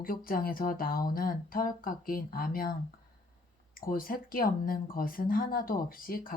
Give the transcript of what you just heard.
목욕장에서 나오는 털 깎인 암양 곧 새끼 없는 것은 하나도 없이.